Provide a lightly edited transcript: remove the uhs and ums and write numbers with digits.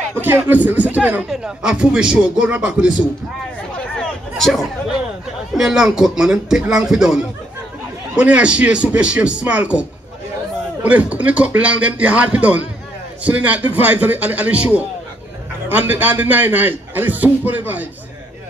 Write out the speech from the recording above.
Okay, listen to me now. A full show, go right back with the soup. Ciao. Me a long cut, man, and take long for done. When you share soup, you share small cup. When the cup long, them you hard for done. So they not the vibes of the show. And the 9-9 and the soup of the vibes.